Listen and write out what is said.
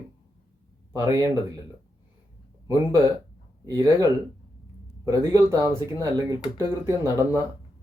പറയേണ്ടതില്ലല്ലോ. മുൻപ് ഇരകൾ പ്രതികൾ താമസിക്കുന്ന അല്ലെങ്കിൽ കുറ്റകൃത്യം നടന്ന